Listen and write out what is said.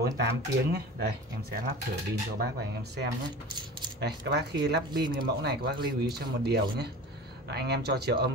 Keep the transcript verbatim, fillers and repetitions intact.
Đến tám tiếng nhé. Đây, em sẽ lắp thử pin cho bác và anh em xem nhé. Đây, các bác khi lắp pin cái mẫu này các bác lưu ý cho một điều nhé. Anh em cho chiều âm.